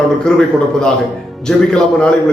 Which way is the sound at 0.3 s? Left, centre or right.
Centre.